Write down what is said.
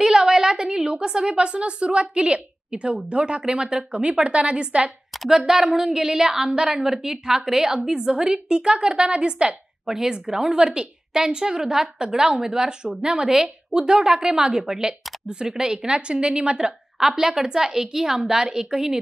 लावायला त्यांनी लोकसभेपासूनच सुरुवात केली आहे. इथं उद्धव ठाकरे मात्र कमी पडताना दिसतात. गद्दार म्हणून गेलेल्या आमदारांवरती ठाकरे अगदी जहरी टीका करताना दिसतात, पण हेच ग्राउंडवरती त्यांच्या विरोधात तगडा उमेदवार शोधण्यामध्ये उद्धव ठाकरे मागे पडले. दुसरीकडे एकनाथ शिंदेंनी मात्र आपल्याकडचा एकही आमदार, एकही